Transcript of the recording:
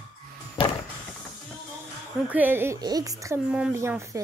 Donc elle est extrêmement bien faite.